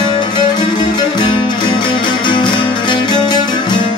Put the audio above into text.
(no speech)